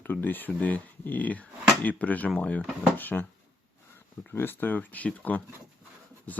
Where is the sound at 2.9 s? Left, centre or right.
Left.